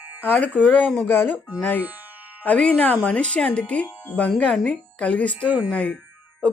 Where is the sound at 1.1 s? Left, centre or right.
Left.